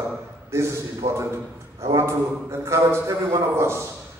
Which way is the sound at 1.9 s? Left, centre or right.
Right.